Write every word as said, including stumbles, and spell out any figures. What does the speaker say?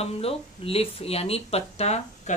हम लोग लीफ यानी पत्ता।